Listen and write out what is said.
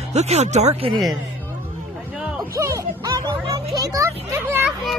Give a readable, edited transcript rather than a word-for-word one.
Look how dark it is. Okay, everyone take off the glasses.